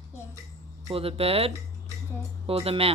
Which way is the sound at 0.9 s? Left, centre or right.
Right.